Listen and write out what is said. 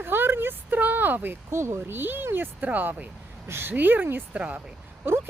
Гарні страви, калорійні страви, жирні страви. Руки.